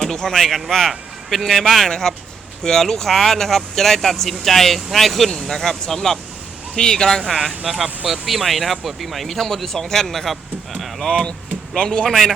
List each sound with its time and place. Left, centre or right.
0.0 s a man's voice: centre
11.8 s speech: left